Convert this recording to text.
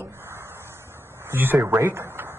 Did you say rape?